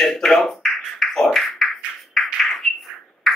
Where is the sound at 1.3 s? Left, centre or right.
Centre.